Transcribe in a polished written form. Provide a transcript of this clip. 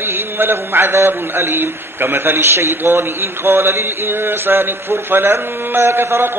ولهم عذاب أليم. كمثل الشيطان إذ قال للإنسان اكفر فلما كفر.